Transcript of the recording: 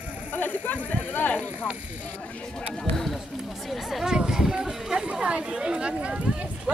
Oh, there's a grass bit over there.